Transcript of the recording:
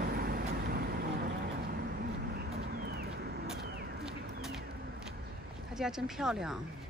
他家真漂亮。